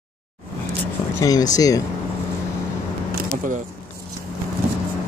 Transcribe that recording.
I can't even see it.